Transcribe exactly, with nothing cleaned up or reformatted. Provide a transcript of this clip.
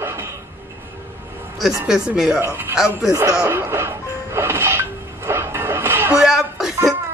It's pissing me off. I'm pissed off. We have.